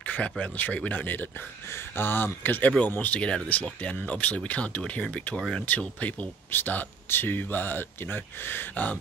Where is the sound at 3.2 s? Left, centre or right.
Centre.